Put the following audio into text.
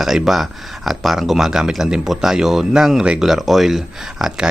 Kakaiba at parang gumagamit lang din po tayo ng regular oil. At kahit